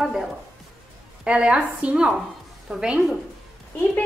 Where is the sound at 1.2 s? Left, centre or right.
Centre.